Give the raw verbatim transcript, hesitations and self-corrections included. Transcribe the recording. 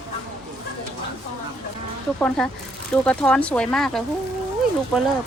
ทุกคนคะดูกระท้อนสวยมากเลยหูยลูกเบ้อเร่อ